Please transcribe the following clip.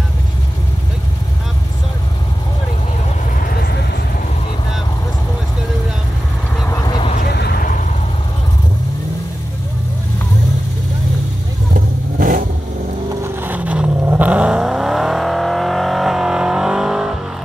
Which is called unique. So I'm going to head off into the distance, and this guy's going to be one happy chappy. So, have a good night, guys. Good day. Thanks.